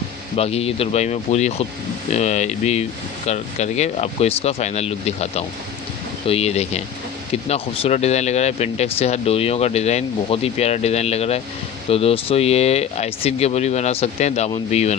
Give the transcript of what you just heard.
बाकी की तुरपाई मैं पूरी ख़ुद भी करके आपको इसका फ़ाइनल लुक दिखाता हूँ। तो ये देखें कितना खूबसूरत डिज़ाइन लग रहा है, पेंटेक्स के साथ डोरियों का डिज़ाइन बहुत ही प्यारा डिज़ाइन लग रहा है। तो दोस्तों ये आइसिंग के ऊपर भी बना सकते हैं, दामन भी बना।